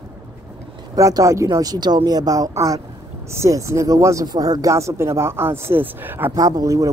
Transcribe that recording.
But I thought, you know, she told me about Aunt Sis. And if it wasn't for her gossiping about Aunt Sis, I probably would have